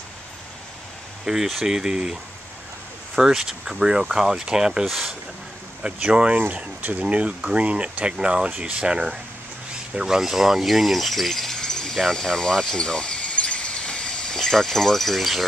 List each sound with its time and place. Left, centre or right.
1.2 s speech: centre
3.2 s speech: centre
4.8 s speech: centre
5.8 s speech: centre
13.3 s cricket: centre